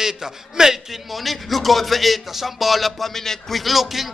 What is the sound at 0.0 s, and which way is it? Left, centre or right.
Speech, centre.